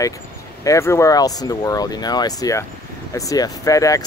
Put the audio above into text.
Like everywhere else in the world, you know, I see a FedEx.